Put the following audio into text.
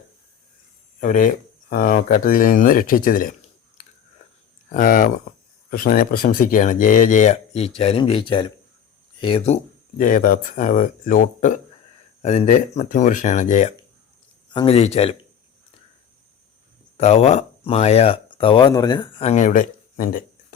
അവരെ കാട്ടുതീയിൽ നിന്ന് രക്ഷിച്ചതിൽ കൃഷ്ണനെ പ്രശംസിക്കുകയാണ്. ജയ ജയ, ജയിച്ചാലും ജയിച്ചാലും. ഏതു ജയതാത്, അത് ലോട്ട് അതിന്റെ മധ്യമപുരുഷനാണ് ജയ, അങ്ങ് ജയിച്ചാലും. തവ മായ, തവ എന്ന് പറഞ്ഞാൽ അങ്ങയുടെ, നിന്റെ.